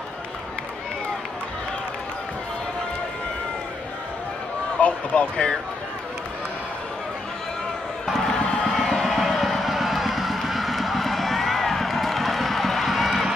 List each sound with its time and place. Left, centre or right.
4.7 s speech: left
8.2 s crowd: centre
8.7 s a sound: centre